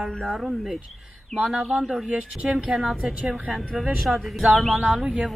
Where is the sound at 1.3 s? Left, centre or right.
Centre.